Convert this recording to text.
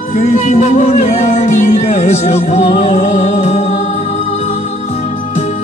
给不了你的生活。